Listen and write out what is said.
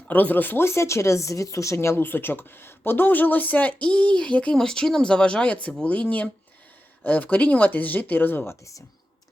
Розрослося через відсушення лусочок, подовжилося і якимось чином заважає цибулині вкорінюватись, жити і розвиватися.